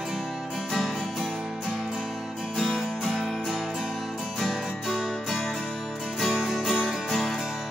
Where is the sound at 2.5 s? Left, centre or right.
Centre.